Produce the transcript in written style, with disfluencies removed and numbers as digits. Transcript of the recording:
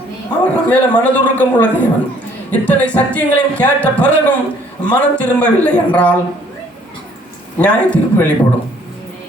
அவர் நம்ம மேல மனதுருக்கம் உள்ள தேவன். இத்தனை சத்தியங்களையும் கேட்ட பிறகும் மனம் திரும்பவில்லை என்றால் நியாய தீர்ப்பு வெளிப்படும்.